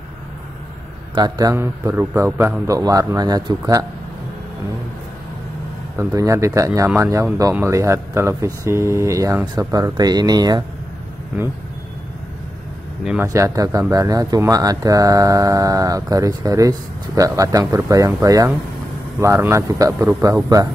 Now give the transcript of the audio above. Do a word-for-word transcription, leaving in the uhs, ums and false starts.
Kadang berubah-ubah untuk warnanya juga. Ini tentunya tidak nyaman ya untuk melihat televisi yang seperti ini ya. Ini, ini masih ada gambarnya, cuma ada garis-garis juga kadang berbayang-bayang, warna juga berubah-ubah.